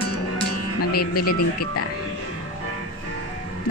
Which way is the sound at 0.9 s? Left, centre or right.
Left.